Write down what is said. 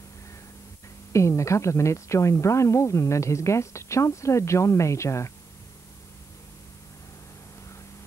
In a couple of minutes, join Brian Walden and his guest, Chancellor John Major.